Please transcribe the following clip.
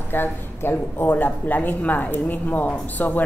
O el mismo software.